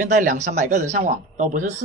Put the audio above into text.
便带两三百个人上网都不是事。